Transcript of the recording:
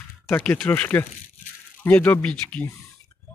Takie troszkę niedobitki.